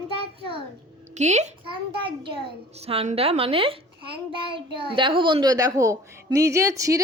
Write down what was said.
কি সান্ডা মানে? দেখো বন্ধুরা দেখো, নিজে ছিঁড়ে।